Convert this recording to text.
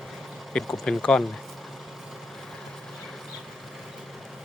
เป็นกลุ่มเป็นก้อนเลย